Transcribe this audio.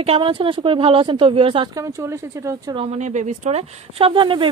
কেমন আছেন? আশা করি ভালো আছেন। তো ভিউয়ার্স, আজকে আমি চলে এসেছি, এটা হচ্ছে রহমানিয়া বেবি স্টোরে। সব ধরনের।